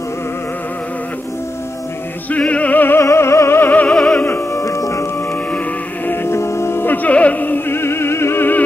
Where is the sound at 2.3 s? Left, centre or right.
Left.